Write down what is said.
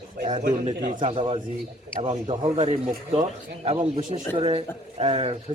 দুর্নীতি, চাঁদাবাজি এবং দখলদারি মুক্ত এবং বিশেষ করে।